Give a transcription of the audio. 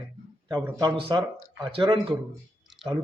त्या व्रतानुसार आचरण करून.